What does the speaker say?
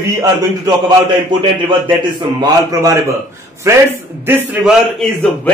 We are going to talk about an important river, that is Malaprabha River. Friends, this river is